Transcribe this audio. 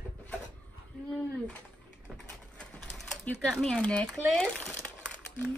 You got me a necklace?